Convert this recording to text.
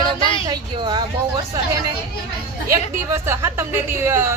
બંધ થઈ ગયો. આ બહુ વરસાદ છે ને, એક દિવસ હાતમને દી.